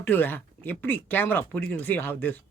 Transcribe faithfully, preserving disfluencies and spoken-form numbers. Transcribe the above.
எப்படி கேமரா பிடிக்கணும். See how this.